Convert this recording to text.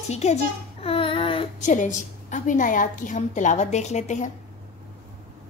ठीक है जी, चलें जी, अब इन आयात की हम तिलावत देख लेते हैं।